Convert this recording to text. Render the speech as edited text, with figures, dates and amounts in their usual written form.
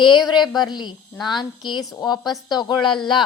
ದೇವ್ರೇ ಬರ್ಲಿ, ನಾನ್ ಕೇಸ್ ವಾಪಸ್ ತಗೊಳಲ್ಲ.